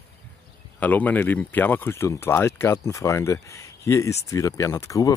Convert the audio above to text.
Hallo meine lieben Permakultur- und Waldgartenfreunde, hier ist wieder Bernhard Gruber.